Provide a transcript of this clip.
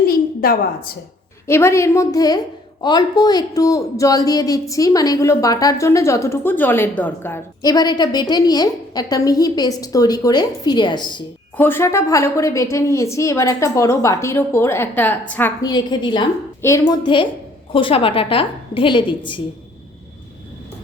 Link দেওয়া আছে। এবার এর মধ্যে অল্প একটু জল দিয়ে দিচ্ছি, মানে এগুলো বাটার জন্য যতটুকু জলের দরকার। এবার এটা বেটে নিয়ে একটা মিহি পেস্ট তৈরি করে ফিরে আসছি। খোসাটা ভালো করে বেটে নিয়েছি। এবার একটা বড় বাটির ওপর একটা ছাঁকনি রেখে দিলাম, এর মধ্যে খোসা বাটাটা ঢেলে দিচ্ছি।